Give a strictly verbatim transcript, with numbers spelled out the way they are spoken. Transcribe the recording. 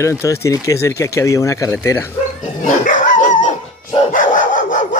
Pero entonces tiene que ser que aquí había una carretera.